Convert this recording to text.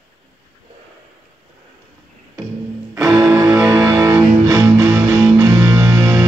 (no speech)